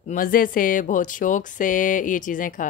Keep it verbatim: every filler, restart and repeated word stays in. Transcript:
मज़े से, बहुत शौक़ से ये चीज़ें खा।